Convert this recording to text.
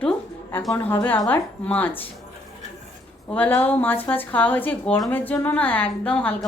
একটু এখন হবে আবার মাছ। ওবেলাও মাছ ফাছ খাওয়া হয়েছে, গরমের জন্য না একদম হালকা।